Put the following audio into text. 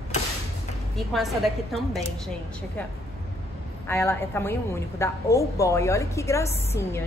E com essa daqui também, gente. Aqui, ó. Aí ela é tamanho único, da Oh Boy. Olha que gracinha,